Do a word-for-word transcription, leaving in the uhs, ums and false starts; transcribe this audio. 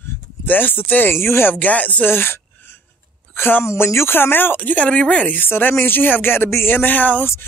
That's the thing. You have got to come, when you come out, you gotta be ready. So that means you have got to be in the house.